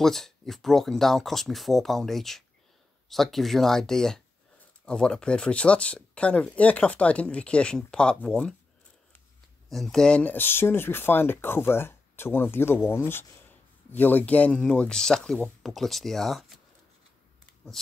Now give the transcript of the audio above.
If broken down, cost me £4 each. So that gives you an idea of what I paid for it. So that's kind of aircraft identification part one. And then as soon as we find a cover to one of the other ones, you'll again know exactly what booklets they are. Let's